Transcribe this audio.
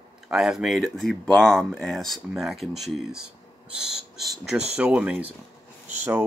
I have made the bomb-ass mac and cheese. Just so amazing. So